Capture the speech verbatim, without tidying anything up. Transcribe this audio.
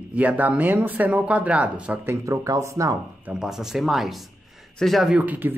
Ia dar menos seno ao quadrado, só que tem que trocar o sinal. Então passa a ser mais. Você já viu o que que